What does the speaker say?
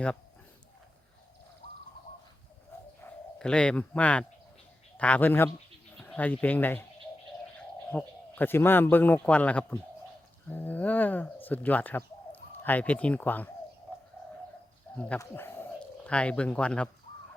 ครับ ก็เลยมา ถาเพิ่นครับ ว่าสิเพลงใด นกก็สิมาเบิ่งนกก่อนล่ะครับพุ่น เออสุดยอดครับ ไทยเพชรหินกวาง ครับ ไทยเบิ่งก่อนครับ